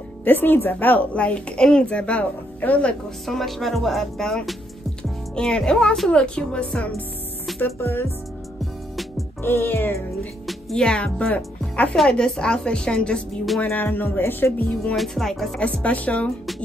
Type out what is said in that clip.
This needs a belt. Like, it needs a belt. It would look so much better with a belt. And it will also look cute with some slippers. And yeah, but I feel like this outfit shouldn't just be worn out of nowhere. It should be worn to like a special